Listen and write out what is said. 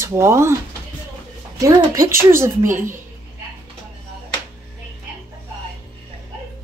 Wall, there are pictures of me.